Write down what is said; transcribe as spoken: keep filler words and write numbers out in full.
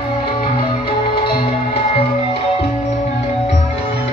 (no speech)